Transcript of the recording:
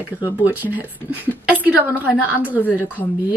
Leckere Brötchenhälften. Es gibt aber noch eine andere wilde Kombi.